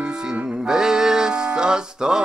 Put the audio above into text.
Löysin vessasta.